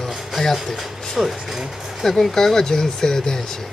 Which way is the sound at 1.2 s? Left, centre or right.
Centre.